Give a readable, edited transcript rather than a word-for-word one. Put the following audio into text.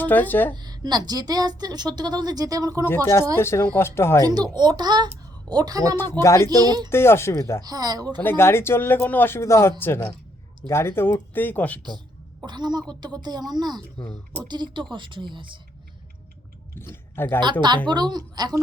হয়েছে? না, যেতে আসতে সত্যি কথা বলতে যেতে আমার কোনো কষ্ট যেতে আসতে হয়, সেরকম কষ্ট হয়, কিন্তু ওঠা নামা করতে গিয়ে গাড়িতে উঠতেই অসুবিধা। হ্যাঁ, মানে গাড়ি চললে কোনো অসুবিধা হচ্ছে না, গাড়িতে উঠতেই কষ্ট। ওঠা নামা করতে করতেই আমার না অতিরিক্ত কষ্ট হয়ে গেছে। আর গাড়িতে তারপরেও এখন।